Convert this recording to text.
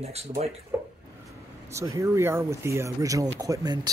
Next to the bike. So here we are with the original equipment.